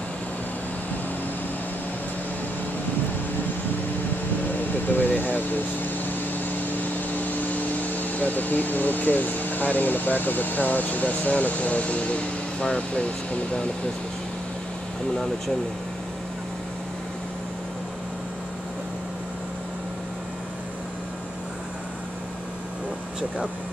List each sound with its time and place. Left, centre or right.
4.8 s air conditioning: left
6.8 s speech: left